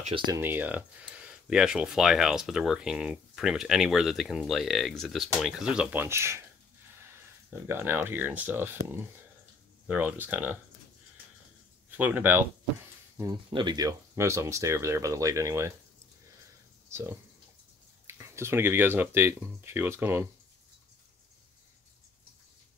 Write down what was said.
Just in the actual fly house, but they're working pretty much anywhere that they can lay eggs at this point, because there's a bunch I've gotten out here and stuff, and they're all just kind of floating about. No big deal. Most of them stay over there by the light anyway. So just want to give you guys an update and show you what's going on.